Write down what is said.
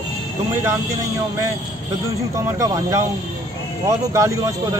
तुम मुझे जानते नहीं हो, मैं प्रद्युम्न सिंह तोमर का भांजा हूँ। और वो गाली गलौज को।